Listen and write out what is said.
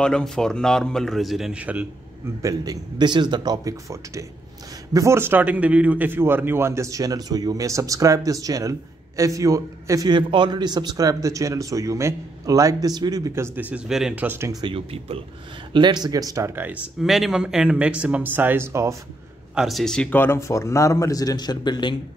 Column for normal residential building. This is the topic for today. Before starting the video, if you are new on this channel, so you may subscribe this channel. If you have already subscribed the channel, so you may like this video because this is very interesting for you people. Let's get started, guys. Minimum and maximum size of RCC column for normal residential building.